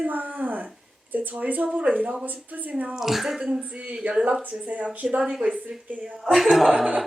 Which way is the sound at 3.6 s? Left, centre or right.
Right.